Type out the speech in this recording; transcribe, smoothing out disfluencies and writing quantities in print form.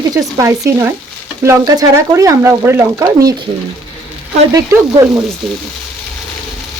কিছু স্পাইসি নয়, লঙ্কা ছাড়া করি আমরা, উপরে লঙ্কা নিয়ে খেয়ে নিই। অল্প একটু গোলমরিচ দিয়ে দিই।